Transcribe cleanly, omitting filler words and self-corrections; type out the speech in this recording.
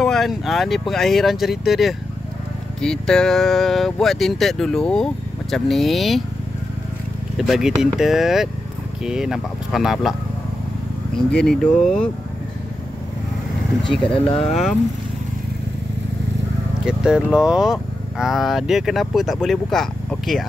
Kawan, ni pengakhiran cerita dia. Kita buat tinted dulu macam ni. Kita bagi tinted. Okey, nampak apa panah pula. Enjin hidup. Kunci kat dalam. Kereta lock. Dia kenapa tak boleh buka? Okey,